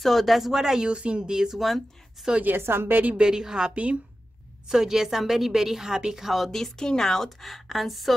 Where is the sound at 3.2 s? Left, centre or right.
Centre.